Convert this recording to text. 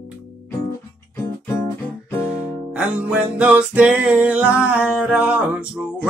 And when those daylight hours roll